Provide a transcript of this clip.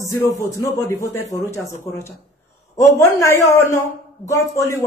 Zero vote. Nobody voted for Rochas Okorocha. Ogbonnaya Ono got only